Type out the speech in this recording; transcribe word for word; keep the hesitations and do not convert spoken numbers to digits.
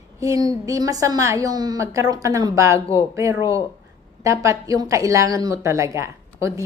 Hindi masama yung magkaroon ka ng bago, pero dapat yung kailangan mo talaga. O di.